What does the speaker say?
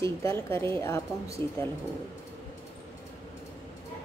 सीतल करे आपहु सीतल होय।